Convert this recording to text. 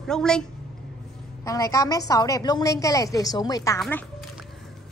Lung linh. Hàng này cao 1m6 đẹp lung linh, cây này để số 18 này.